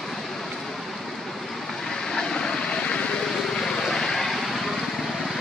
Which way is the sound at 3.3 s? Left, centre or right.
Centre.